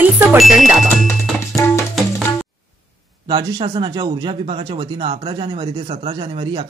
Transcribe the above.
बेलचं button दाबा. राज्य शासनाच्या ऊर्जा विभागाच्या वतीनं 11 जानेवारी ते 17 जानेवारी या.